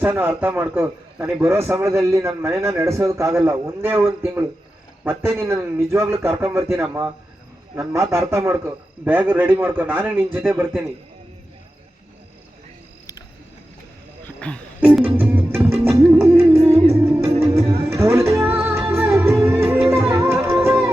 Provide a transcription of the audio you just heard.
ಅರ್ಥ ಮಾಡ್ಕೋ. ನನಗೆ ಬರೋ ಸಂಬಳದಲ್ಲಿ ನನ್ನ ಮನೆನ ನಡೆಸೋದಕ್ಕಾಗಲ್ಲ. ಒಂದೇ ಒಂದು ತಿಂಗಳು, ಮತ್ತೆ ನಿನ್ನ ನಿಜವಾಗ್ಲೂ ಕರ್ಕೊಂಬರ್ತೀನಮ್ಮ. ನನ್ನ ಮಾತು ಅರ್ಥ ಮಾಡ್ಕೋ. ಬ್ಯಾಗ್ ರೆಡಿ ಮಾಡ್ಕೋ, ನಾನು ನಿನ್ ಜೊತೆ ಬರ್ತೀನಿ.